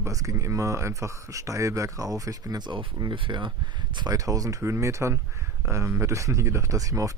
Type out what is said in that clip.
Aber es ging immer einfach steil bergauf. Ich bin jetzt auf ungefähr 2000 Höhenmetern. Hätte nie gedacht, dass ich mal auf